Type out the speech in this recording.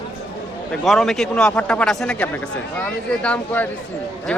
গরমে কি কোনো অফার টফার আছে নাকি আপনার কাছে? আমি যে দাম কয়ে দিচ্ছি। জি।